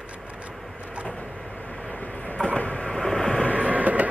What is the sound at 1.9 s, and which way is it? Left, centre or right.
Train, left.